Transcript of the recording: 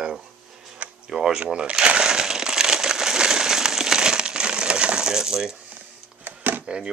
You always want to nice and gently, and you